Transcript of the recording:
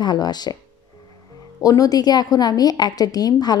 ভালো আসে। অন্যদিকে এখন আমি একটা ডিম ভালো